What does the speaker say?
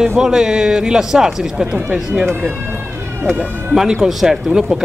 Vuole rilassarsi rispetto a un pensiero che... Vabbè, mani conserte, uno può